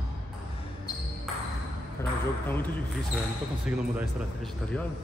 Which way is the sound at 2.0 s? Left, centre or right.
Centre.